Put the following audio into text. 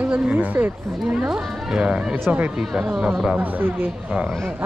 I will miss it, you know? Yeah, it's okay, Tita. No problem. Sige. Oo.